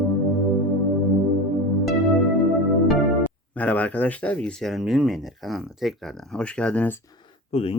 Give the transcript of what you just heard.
Merhaba arkadaşlar, Bilgisayarın Bilinmeyenleri kanalına tekrardan hoş geldiniz. Bugün